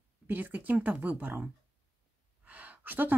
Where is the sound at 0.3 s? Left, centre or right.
Right.